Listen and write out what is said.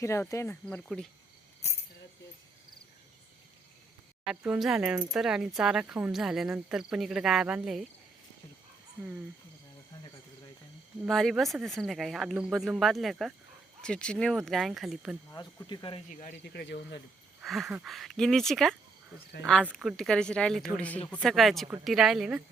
फिरवते ना मरकुडी. पिऊन झाल्यानंतर आणि चारा खाऊन झाल्यानंतर पण इकडे गाय बांधले. भारी बसत आहे संध्याकाळी. आदलून बदलून बांधल्या का चिडचिड नाही होत गायंखाली पण. आज कुठे करायची गाडी तिकडे जेवण झाली. गिनीची का आज कुट्टी करायची राहिली थोडीशी, सकाळची कुट्टी राहिली ना.